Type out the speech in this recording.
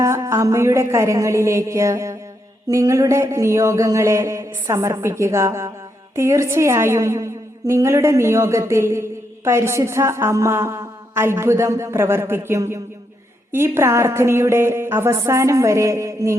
അമ്മയുടെ കരങ്ങളിലേക്ക് നിങ്ങളുടെ നിയോഗങ്ങളെ സമർപ്പിക്കുക. തീർച്ചയായും നിങ്ങളുടെ നിയോഗത്തിൽ പരിശുദ്ധ അമ്മ അത്ഭുതം പ്രവർത്തിക്കും. ഈ പ്രാർത്ഥനയുടെ അവസാനം വരെ.